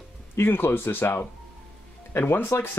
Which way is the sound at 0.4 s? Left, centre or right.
Left.